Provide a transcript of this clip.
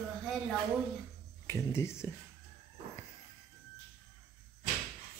Bajé la olla. ¿Quién dice?